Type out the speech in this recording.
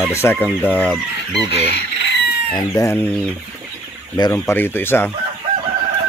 The second brooder. And then meron pa rito isa.